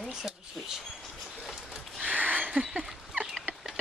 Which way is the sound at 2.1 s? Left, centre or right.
Right.